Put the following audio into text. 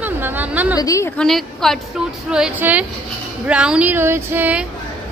দিদি এখানে কাট ফ্রুটস রয়েছে, ব্রাউনি রয়েছে।